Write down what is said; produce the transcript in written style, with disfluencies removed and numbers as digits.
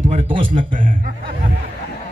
तुम्हारे दोस्त लगते हैं.